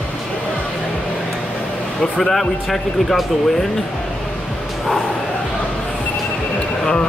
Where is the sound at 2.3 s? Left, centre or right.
Centre.